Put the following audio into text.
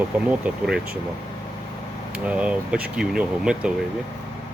Панота, Туреччина. Бачки у нього металеві.